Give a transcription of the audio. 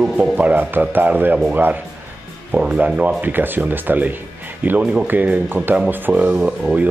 Grupo para tratar de abogar por la no aplicación de esta ley. Y lo único que encontramos fue oídos.